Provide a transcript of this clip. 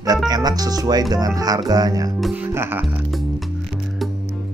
Dan enak sesuai dengan harganya. Hahaha.